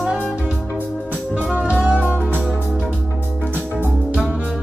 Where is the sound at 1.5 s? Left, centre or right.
Centre.